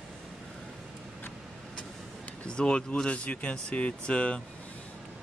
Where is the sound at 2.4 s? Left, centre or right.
Centre.